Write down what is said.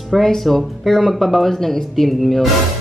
Espresso, pero magpabawas ng steamed milk.